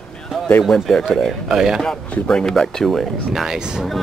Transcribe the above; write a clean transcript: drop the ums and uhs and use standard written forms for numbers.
They went there today. Oh, yeah? She's bringing me back 2 wings. Nice.